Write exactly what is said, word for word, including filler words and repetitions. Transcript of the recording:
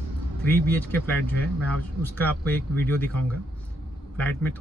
Three B H K flat जो है, मैं आज उसका आपको एक वीडियो दिखाऊंगा। फ्लैट में।